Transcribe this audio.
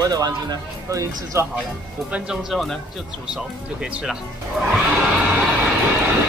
所有的丸子呢都已经制作好了，5分钟之后呢就煮熟就可以吃了。